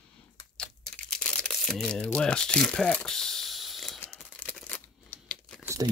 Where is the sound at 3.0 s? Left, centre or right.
Centre.